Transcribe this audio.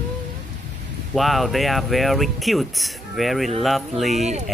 Wow, they are very cute, very lovely.